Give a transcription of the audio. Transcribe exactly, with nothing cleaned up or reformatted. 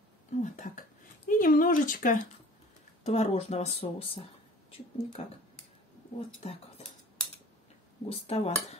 Вот так. И немножечко творожного соуса. Чуть никак. Вот так вот. Густовато.